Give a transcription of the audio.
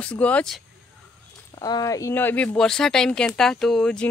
ଗଛ୍। ଇନ ଏବେ ବର୍ଷା ଟାଇମ୍ କେନ୍ତା ତ।